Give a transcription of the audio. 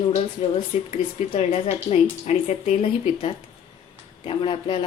Noodles व्यवस्थित crispy तळल्या जात नाही आणि त्या तेलही पितात, त्यामुळे आपल्याला.